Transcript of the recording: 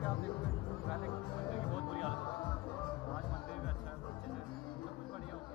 आप देखोगे पहले मंदिर की बहुत बुरी हालत होती थी, आज मंदिर भी अच्छा है, अच्छे से सब कुछ बढ़िया हो गया।